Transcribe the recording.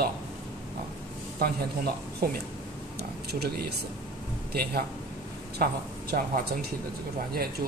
道啊，当前通道后面啊，就这个意思。点一下，插好，这样的话整体的这个软件就。